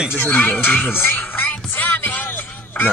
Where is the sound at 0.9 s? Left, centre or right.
Left.